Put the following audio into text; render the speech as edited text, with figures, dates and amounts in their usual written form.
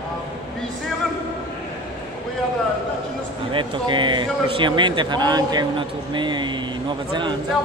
Ha detto che prossimamente farà anche una tournée in Nuova Zelanda.